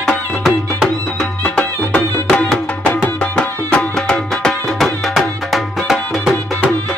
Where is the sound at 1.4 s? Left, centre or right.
Centre.